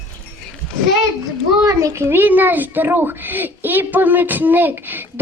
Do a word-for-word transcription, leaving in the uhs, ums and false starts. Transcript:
Це дзвоник, він наш друг і помічник.